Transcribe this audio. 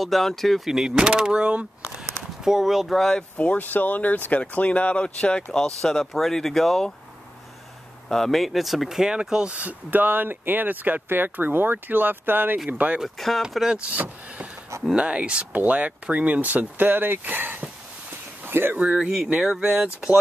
Down to if you need more room. Four-wheel drive, four cylinders, it's got a clean AutoCheck, all set up, ready to go. Maintenance and mechanicals done, and it's got factory warranty left on it. You can buy it with confidence. Nice black premium synthetic. Get rear heat and air vents.